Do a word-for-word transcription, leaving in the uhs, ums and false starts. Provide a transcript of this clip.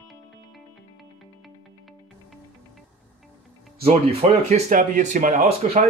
So, die Feuerkiste habe ich jetzt hier mal ausgeschaltet.